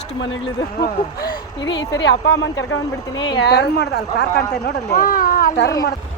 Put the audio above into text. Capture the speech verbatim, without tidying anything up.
ಎಷ್ಟು ಮನೆಗಳಿದೆ ಇದು. ಈ ಸರಿ ಅಪ್ಪ ಅಮ್ಮನ ಕರ್ಕೊಂಡ್ಬಂದ್ಬಿಡ್ತೀನಿ. ಟರ್ನ್ ಮಾಡ್ದ, ಅಲ್ಲಿ ಕಾರ್ ಕಾಣ್ತಾ ನೋಡಲ್ಲಿ, ಟರ್ನ್ ಮಾಡ್ದ.